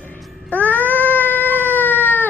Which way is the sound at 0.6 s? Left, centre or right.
Left.